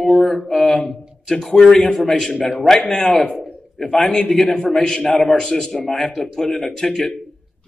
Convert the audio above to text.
To query information better. Right now, if I need to get information out of our system, I have to put in a ticket.